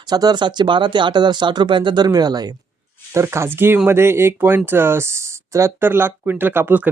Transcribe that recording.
7,712 ते 8,060 रुपयांचा दर मिळाला आहे. तर खाजगीमध्ये 1.73 लाख क्विंटल कापूस.